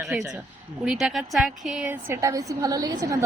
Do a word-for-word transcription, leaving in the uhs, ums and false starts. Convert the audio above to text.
খেয়েছো? কুড়ি টাকার চা খেয়ে সেটা বেশি ভালো লেগেছে না?